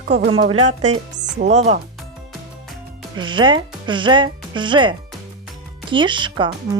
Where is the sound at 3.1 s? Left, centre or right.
Centre.